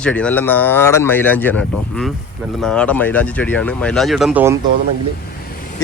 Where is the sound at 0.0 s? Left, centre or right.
Centre.